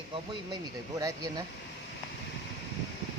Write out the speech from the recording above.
ก็ไม่มีใครรู้ได้เทียนนะ